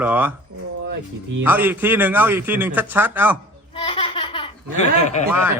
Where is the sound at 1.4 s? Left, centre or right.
Centre.